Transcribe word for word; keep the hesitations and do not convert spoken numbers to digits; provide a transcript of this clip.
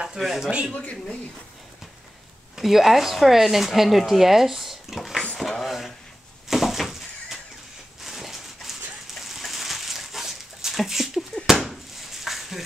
Throw it at me. Look at me. You asked for a Nintendo D S. Star.